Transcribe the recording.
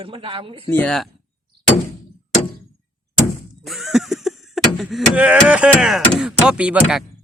มาด่ามึง นี่ละ พ่อปีบกัก